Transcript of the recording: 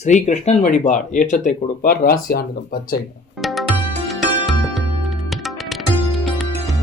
ஸ்ரீ கிருஷ்ணன் வழிபாடு ஏற்றத்தை கொடுப்பார். ராசியா நிறம் பச்சை நிறம்.